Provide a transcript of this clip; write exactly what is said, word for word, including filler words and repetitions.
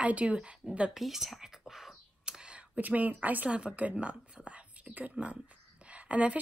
I do the B TEC, which means I still have a good month left, a good month. And then